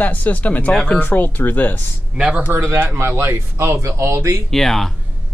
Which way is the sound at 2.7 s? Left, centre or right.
Right.